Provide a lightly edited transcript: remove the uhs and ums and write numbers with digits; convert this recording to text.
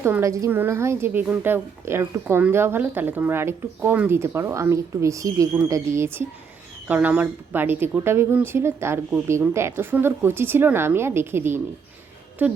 তোমরা যদি মনে হয় যে বেগুনটা আর একটু কম দেওয়া ভালো, তাহলে তোমরা আর একটু কম দিতে পারো। আমি একটু বেশি বেগুনটা দিয়েছি, কারণ আমার বাড়িতে গোটা বেগুন ছিল, তার বেগুনটা এত সুন্দর কচি ছিল না, আমি আর রেখে দিইনি। তো।